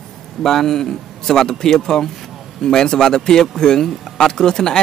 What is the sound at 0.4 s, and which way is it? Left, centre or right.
Speech, centre.